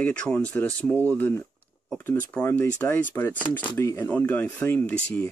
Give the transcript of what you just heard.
Megatrons that are smaller than Optimus Prime these days, but it seems to be an ongoing theme this year.